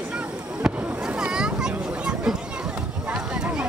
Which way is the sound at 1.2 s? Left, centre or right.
Centre.